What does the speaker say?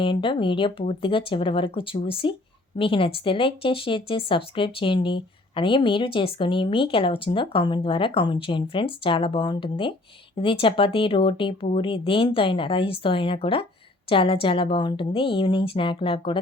ఏంటో వీడియో పూర్తిగా చివరి వరకు చూసి మీకు నచ్చితే లైక్ చేసి, షేర్ చేసి, సబ్స్క్రైబ్ చేయండి. అలాగే మీరు చేసుకొని మీకు ఎలా వచ్చిందో కామెంట్ ద్వారా కామెంట్ చేయండి ఫ్రెండ్స్. చాలా బాగుంటుంది ఇది. చపాతీ, రోటీ, పూరి దేంతో అయినా, రైస్తో అయినా కూడా చాలా చాలా బాగుంటుంది. ఈవినింగ్ స్నాక్ లాగా కూడా.